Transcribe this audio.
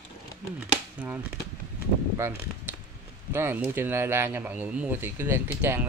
Ngon. Vâng. Cái này mua trên Lazada nha, mọi người mua thì cứ lên cái trang.